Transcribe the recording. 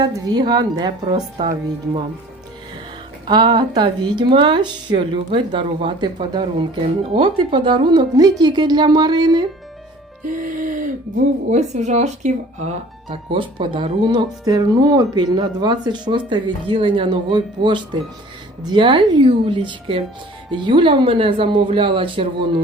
Ядвіга не проста відьма, а та відьма, що любить дарувати подарунки. От і подарунок не тільки для Марини був ось у Жашків, а також подарунок в Тернопіль на 26 відділення Нової пошти для Юлічки. Юля в мене замовляла червону.